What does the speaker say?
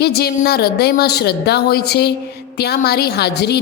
કે જેમના હૃદયમાં શ્રદ્ધા હોય છે ત્યાં મારી હાજરી.